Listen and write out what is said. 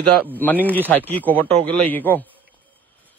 ꯁꯤꯗ ꯃꯅꯤꯡꯒꯤ ꯁꯥꯏꯠꯀꯤ ꯀꯣꯚꯔ ꯇꯧꯔꯒ ꯂꯩꯒꯦꯀꯣ꯫